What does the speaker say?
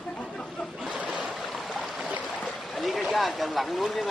อันนี้ก็ญาติกันหลังนู้นใช่ไหม